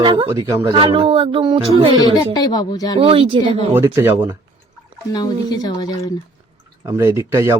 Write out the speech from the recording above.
ওদিকে আমরা যাবো না। কালো একদম উঁচু হয়ে গেছে। একটাই পাবো জাল। ওই যে দেখা। ওদিকটা যাবো না। না, ওদিকে যাওয়া যাবে না। আমরা এদিকটায় যাব।